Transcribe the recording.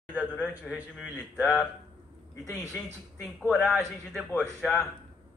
Durante o regime militar, e tem gente que tem coragem de debochar.